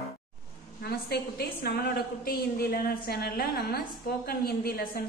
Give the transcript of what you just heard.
நமஸ்தே குட்டீஸ், நம்மளோட குட்டி ஹிந்தி லேர்னர் சேனல்ல நம்ம ஸ்போக்கன் ஹிந்தி லெசன்.